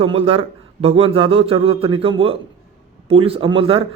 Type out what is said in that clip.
अंमलदार भगवान जाधव, चारुदत्त निकम व पोलीस अंमलदार.